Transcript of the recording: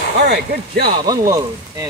All right, good job. Unload. And